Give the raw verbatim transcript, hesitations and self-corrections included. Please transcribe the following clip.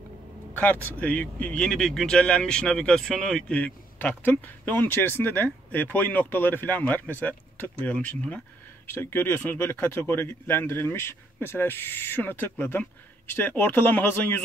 Kart, e, yeni bir güncellenmiş navigasyonu e, taktım ve onun içerisinde de e, P O I noktaları falan var. Mesela tıklayalım şimdi ona. İşte görüyorsunuz böyle kategorilendirilmiş. Mesela şuna tıkladım. İşte ortalama hızın yüz.